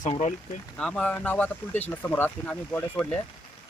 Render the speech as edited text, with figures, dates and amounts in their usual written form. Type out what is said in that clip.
समोर आली काय? नाव आता पोलीस स्टेशन समोर असतील. आम्ही गोड्या सोडल्या.